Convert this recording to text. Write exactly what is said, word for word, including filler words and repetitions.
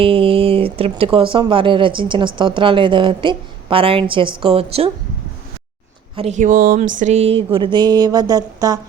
తృప్తి కోసం వారు రచించిన స్తోత్రాలు ఏదో ఒకటి పారాయణ చేసుకోవచ్చు. హరి ఓం శ్రీ గురుదేవ దత్త.